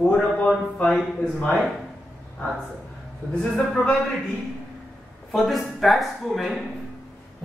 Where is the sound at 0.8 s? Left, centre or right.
Centre.